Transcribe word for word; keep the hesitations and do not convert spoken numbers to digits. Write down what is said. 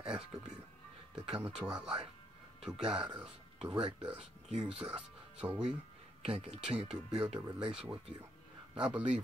Ask of you to come into our life, to guide us, direct us, use us, so we can continue to build a relationship with you. And I believe.